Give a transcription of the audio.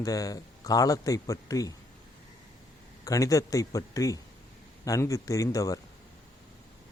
இந்த காலத்தைப் பற்றி, கணிதத்தைப் பற்றி நன்கு தெரிந்தவர்.